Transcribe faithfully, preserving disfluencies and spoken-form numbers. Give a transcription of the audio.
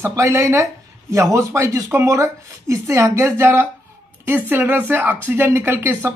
Supply line है या होस पाइप जिसको हम बोल रहे हैं, इससे यहाँ गैस जा रहा, इस सिलेंडर से ऑक्सीजन निकल के सब।